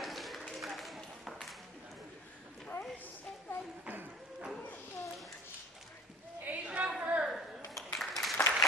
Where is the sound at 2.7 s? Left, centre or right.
Left.